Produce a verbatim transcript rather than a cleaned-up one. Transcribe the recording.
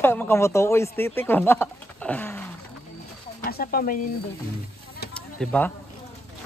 Makamoto aesthetic man na. Asa pa may nindot? Diba?